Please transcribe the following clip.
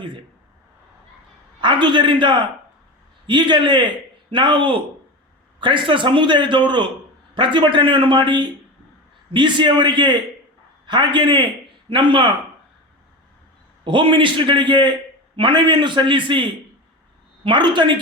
ಇದೆ. ಆದುದರಿಂದ ಈಗಲೇ ನಾವು ಕ್ರೈಸ್ತ ಸಮುದಾಯದವರು ಪ್ರತಿಭಟನೆಯನ್ನು ಮಾಡಿ DC ಅವರಿಗೆ ಹಾಗೆಯೇ ನಮ್ಮ ಹೋಮ್ ಮಿನಿಸ್ಟರ್ಗಳಿಗೆ ಮನವಿಯನ್ನು ಸಲ್ಲಿಸಿ ಮರು ತನಿಖೆ.